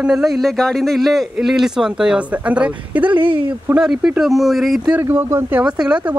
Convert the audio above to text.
ಎಲ್ಲ ಇಲ್ಲೇ ಗಾಡಿಯಿಂದ ಇಲ್ಲೇ ಇಲ್ಲಿ ಇಳಿಸುವಂತ ವ್ಯವಸ್ಥೆ. ಅಂದ್ರೆ ಇದರಲ್ಲಿ ಪುನಃ ರಿಪೀಟ್ ಇದ್ದವರಿಗೆ ಹೋಗುವಂತ ವ್ಯವಸ್ಥೆಗಳ ಅಥವಾ?